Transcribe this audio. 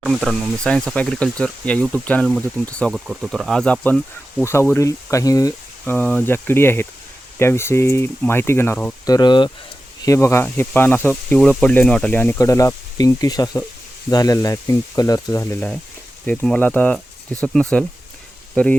मित्रांनो, मी science of agriculture या YouTube चॅनलमध्ये तुमचं स्वागत करतो. तर आज आपण ऊसावरील काही ज्या किडी आहेत त्याविषयी माहिती घेणार आहोत. तर हे बघा, हे पान असं पिवळं पडल्याने वाटाले आणि कडेला पिंकिश असं झालेलं आहे, पिंक कलरचं झालेलं आहे. ते तुम्हाला आता दिसत नसेल तरी.